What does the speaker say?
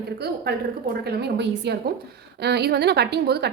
கழட்டுறதுக்கு போடுறதுக்கு எல்லாமே ரொம்ப ஈஸியாக இருக்கும். இது வந்து நான் கட்டிங் போது கட்.